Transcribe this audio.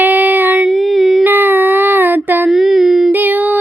ಅಣ್ಣ ತಂದಿಯು.